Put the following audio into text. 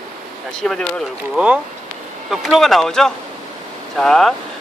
자, 시계 반대방향으로 열고, 그럼 flow가 나오죠? 자,